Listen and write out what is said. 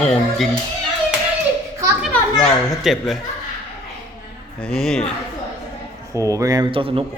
งจริง ขอกระโดด เราถ้าเจ็บเลย นี่ โหเป็นไงเป็นโต๊ะสนุก